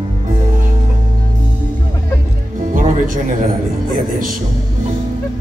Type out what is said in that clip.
Prove generali. E adesso?